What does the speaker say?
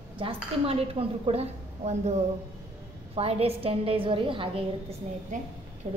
ಜಾಸ್ತಿ ಮಾಡಿಟ್ಕೊಂಡ್ರೂ ಕೂಡ ಒಂದು 5 ಡೇಸ್ 10 ಡೇಸ್ವರೆಗೆ ಹಾಗೆ ಇರುತ್ತೆ ಸ್ನೇಹಿತರೆ. ಕೆಡು.